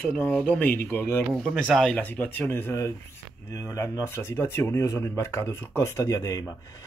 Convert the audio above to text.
Sono Domenico, come sai la situazione, la nostra situazione, io sono imbarcato su Costa Diadema.